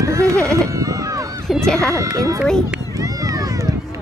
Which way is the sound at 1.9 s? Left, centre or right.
Right.